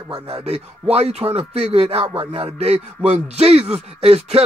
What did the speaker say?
Right now today? Why are you trying to figure it out right now today when Jesus is telling